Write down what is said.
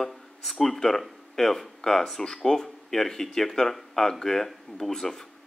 Скульптор Ф. К. Сушков и архитектор А. Г. Бузов.